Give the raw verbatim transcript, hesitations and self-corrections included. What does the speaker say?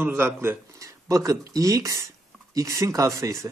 Uzaklığı. Bakın X, X'in katsayısı.